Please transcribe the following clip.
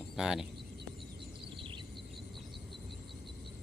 ปลานี่